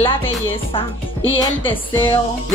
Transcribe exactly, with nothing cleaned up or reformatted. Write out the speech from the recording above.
La belleza y el deseo.